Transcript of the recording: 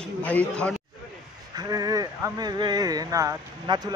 ଭାଇ ଥଣ୍ଡା। ଆମେ ଏବେ ନାଥୁଲା।